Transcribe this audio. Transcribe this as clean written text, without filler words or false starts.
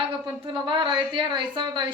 अगं पण तुला 12वी 13वी 14वी.